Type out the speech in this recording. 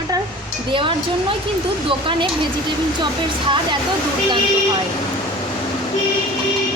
দেওয়ার জন্যই কিন্তু দোকানে ভেজিটেবিল চপের স্বাদ এত দুর্দান্ত হয়।